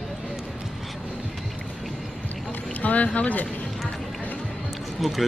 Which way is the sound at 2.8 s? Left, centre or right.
Left.